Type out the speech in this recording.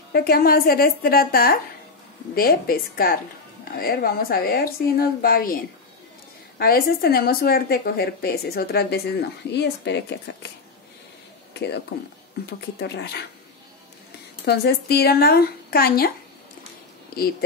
Lo que vamos a hacer es tratar de pescarlo. A ver, vamos a ver si nos va bien. A veces tenemos suerte de coger peces, otras veces no. Y espere que acá quedó como un poquito rara. Entonces tiran la caña y